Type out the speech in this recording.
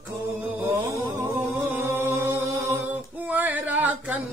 Wai rakan.